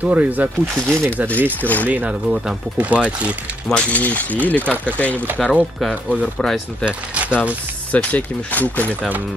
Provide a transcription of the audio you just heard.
Которые за кучу денег, за 200 рублей надо было там покупать и в Магните, или как какая-нибудь коробка оверпрайснутая, там со всякими штуками, там.